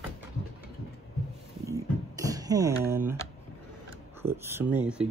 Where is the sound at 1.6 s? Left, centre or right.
Centre.